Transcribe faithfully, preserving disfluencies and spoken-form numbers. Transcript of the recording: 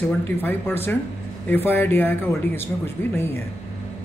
Seventy five percent. F I I D I का holding इसमें कुछ भी नहीं है।